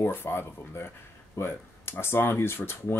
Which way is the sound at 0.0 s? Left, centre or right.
Left.